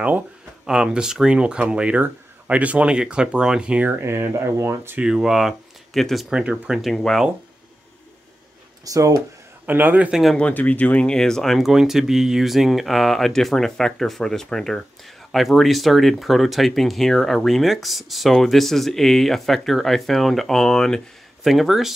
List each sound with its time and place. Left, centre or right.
0.7 s speech: centre
4.0 s speech: right
5.0 s speech: centre
8.8 s speech: right
9.7 s a man's voice: right
10.3 s speech: left
11.1 s speech: centre
11.6 s speech: centre
21.5 s speech: centre